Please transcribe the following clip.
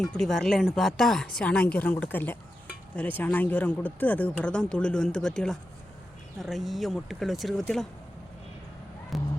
இப்படி வரலன்னு பார்த்தா சாணாங்கி உரம் கொடுக்கல. அதில் சாணாங்கி உரம் கொடுத்து அதுக்கு பிறகு தான் துளிர் வந்து பார்த்தீங்களா, நிறைய மொட்டுக்கள் வச்சுருக்கு பார்த்தீங்களா.